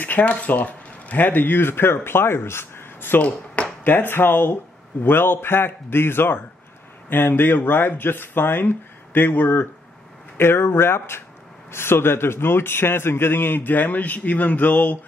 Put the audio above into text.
Caps off. I had to use a pair of pliers. So that's how well packed these are. And they arrived just fine. They were Airwrapped so that there's no chance in getting any damage, even though